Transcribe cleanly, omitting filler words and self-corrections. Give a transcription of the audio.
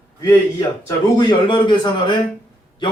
위에 2야. 자, 로그 2 얼마로 계산하래?